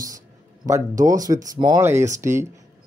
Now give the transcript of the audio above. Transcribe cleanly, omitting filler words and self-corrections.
But those with small AST